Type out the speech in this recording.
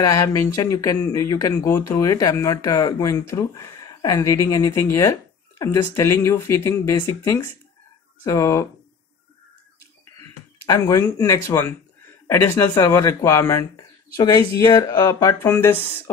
I have mentioned. You can go through it. I'm not going through and reading anything here. I'm just telling you few things, basic things. So I'm going next one, additional server requirement. So guys, here apart from this